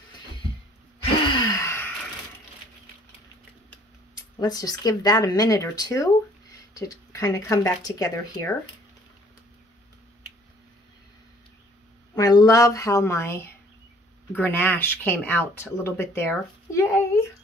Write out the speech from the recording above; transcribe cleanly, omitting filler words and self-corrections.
Let's just give that a minute or two to kind of come back together here. I love how my Grenache came out a little bit there. Yay!